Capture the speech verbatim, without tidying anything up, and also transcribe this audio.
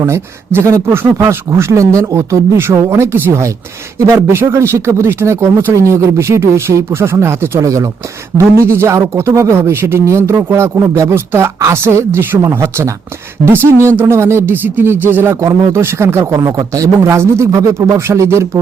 যেখানে প্রশ্ন ফাঁস, ঘুষ লেনদেন ও তদবির সহ অনেক কিছুই হয়। এবার বেসরকারি শিক্ষা প্রতিষ্ঠানে কর্মচারী নিয়োগের বিষয়টি সেই প্রশাসনের হাতে চলে গেল। দুর্নীতি যে আরও কতভাবে হবে সেটি নিয়ন্ত্রণ করা কোনো ব্যবস্থা আছে দৃশ্যমান হচ্ছে না। ডিসির নিয়ন্ত্রণে মানে ডিসি তিনি যে জেলায় কর্মরত সেখানকার কর্মকর্তা এবং রাজনৈতিকভাবে প্রভাবশালীদের।